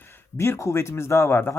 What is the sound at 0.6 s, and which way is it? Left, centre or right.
Speech, left.